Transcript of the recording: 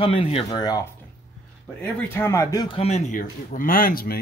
Come in here very often, but every time I do come in here, it reminds me.